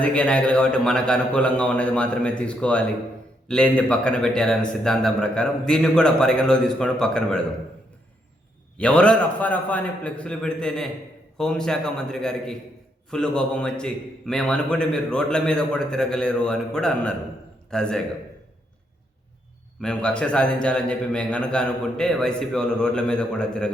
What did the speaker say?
రాజకీయ నాయకులు కాబట్టి మనకు అనుకూలంగా ఉన్నది మాత్రమే తీసుకోవాలి, లేనిది పక్కన పెట్టేయాలనే సిద్ధాంతం ప్రకారం దీన్ని కూడా పరిగణలో తీసుకొని పక్కన పెడదాం. ఎవరో రఫా రఫా అని ఫ్లెక్సులు పెడితేనే హోంశాఖ మంత్రి గారికి ఫుల్ కోపం వచ్చి మేము అనుకుంటే మీరు రోడ్ల మీద కూడా తిరగలేరు అని కూడా అన్నారు. తాజాగా మేము కక్ష సాధించాలని చెప్పి మేము కనుక అనుకుంటే వైసీపీ వాళ్ళు రోడ్ల మీద కూడా తిరగలేరు.